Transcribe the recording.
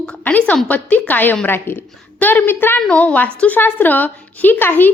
आणि संपत्ती कायम राहील. तर मित्रांनो, वास्तुशास्त्र ही काही